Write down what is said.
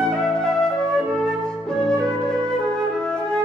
(no speech)